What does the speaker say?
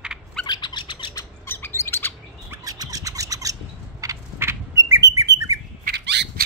(no speech)